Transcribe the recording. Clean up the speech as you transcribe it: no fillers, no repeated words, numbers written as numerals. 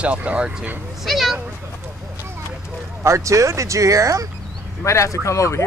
Yourself to R2. Hello. R2, did you hear him? You might have to come over here.